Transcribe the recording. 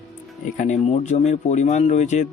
এখানে মোট জমির পরিমাণ রয়েছে।